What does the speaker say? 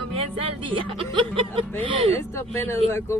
Comienza el día. Esto apenas va a